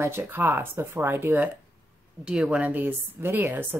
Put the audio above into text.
Much it costs before I do one of these videos. So